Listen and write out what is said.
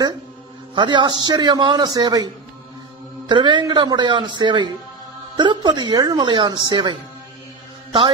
அதி ஆச்சரியமான சேவை திருவேங்கடமுடையான் சேவை, திருப்பதி ஏழுமலையான் சேவை.